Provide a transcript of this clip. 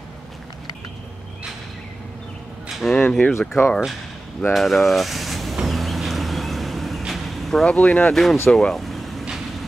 And here's a car that probably not doing so well.